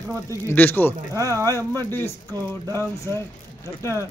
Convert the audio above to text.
Disco. हाँ, I am a disco dancer.